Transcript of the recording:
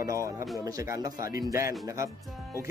ดนะครับหน่วยบัญชาการรักษาดินแดนนะครับโอเค